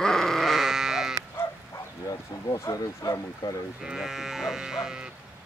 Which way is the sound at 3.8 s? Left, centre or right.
Centre.